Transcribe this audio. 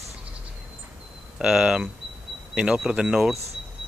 In Opera the North.